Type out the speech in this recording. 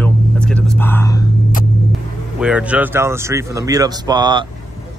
Let's get to the spa. We are just down the street from the meetup spot.